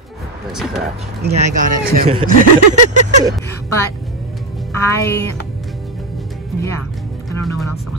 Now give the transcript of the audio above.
Nice crack. Yeah, I got it too. But I don't know what else I want.